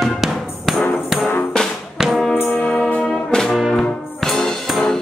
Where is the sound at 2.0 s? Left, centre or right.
Centre.